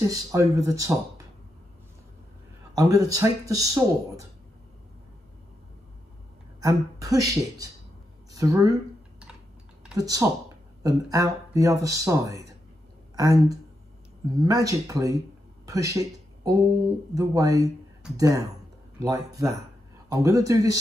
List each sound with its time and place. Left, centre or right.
0.1 s speech: centre
2.7 s speech: centre
6.6 s speech: centre
9.8 s speech: centre
15.6 s a sound: centre
17.1 s speech: centre